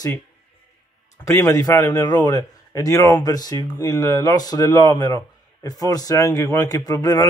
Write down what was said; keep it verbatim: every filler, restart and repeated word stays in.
Prima di fare un errore e di rompersi l'osso dell'omero e forse anche qualche problema.